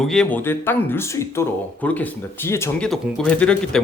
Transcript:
여기에 모두에 딱 넣을 수 있도록 그렇게 했습니다. 뒤에 전기도 공급해 드렸기 때문에.